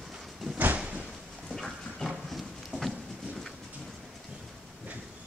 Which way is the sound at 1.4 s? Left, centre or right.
Centre.